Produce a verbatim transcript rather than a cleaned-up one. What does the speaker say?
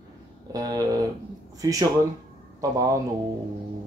آه، في شغل طبعا. و.